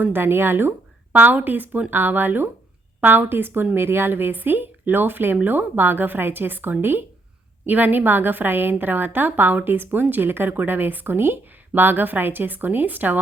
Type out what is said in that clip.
ధనియాలు, పావు tea spoon ఆవాలు, పావు టీ స్పూన్ మిరియాలు వేసి లో ఫ్లేమ్లో బాగా ఫ్రై చేసుకోండి. ఇవన్నీ బాగా ఫ్రై అయిన తర్వాత పావు టీ స్పూన్ జీలకర్ర కూడా వేసుకొని బాగా ఫ్రై చేసుకొని స్టవ్